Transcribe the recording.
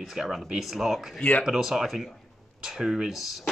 To get around the Beast Lock. Yeah. But also, I think 2 is